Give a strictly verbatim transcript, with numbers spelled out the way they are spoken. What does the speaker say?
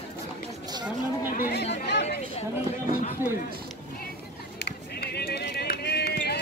Karnataka team, Karnataka men's team.